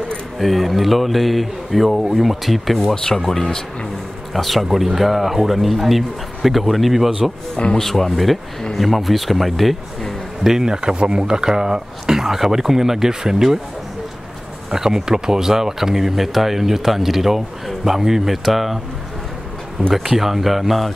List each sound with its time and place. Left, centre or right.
0.4 s speech: centre
3.2 s speech: centre
4.3 s speech: centre
7.7 s speech: centre
10.4 s speech: centre
10.7 s speech: right
14.7 s speech: centre
19.8 s speech: right
20.2 s speech: centre